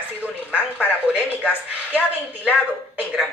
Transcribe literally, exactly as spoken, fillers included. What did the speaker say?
Ha sido un imán para polémicas que ha ventilado en gran